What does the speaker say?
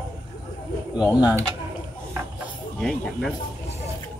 Gọn nè. Dễ chặt đất.